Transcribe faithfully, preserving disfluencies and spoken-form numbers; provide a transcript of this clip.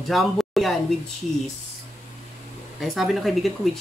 Jumbo yan with cheese. Ay, sabi ng kaibigan ko with